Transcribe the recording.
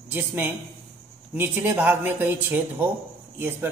जिसमें निचले भाग में कहीं छेद हो, इस।